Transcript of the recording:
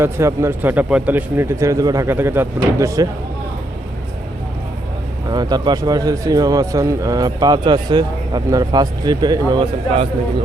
আছে আপনার 6টা 45 মিনিটে ছেড়ে দেবে ঢাকা থেকে চাঁদপুরের উদ্দেশ্যে। তার পাশাপাশি হচ্ছে ইমাম হাসান 5 আছে আপনার ফার্স্ট ট্রিপে, ইমাম হাসান 5 নাকি।